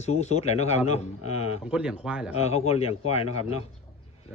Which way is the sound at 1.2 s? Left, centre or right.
Left.